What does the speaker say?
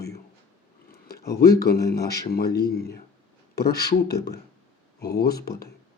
Виконай наше моління, прошу Тебе, Господи.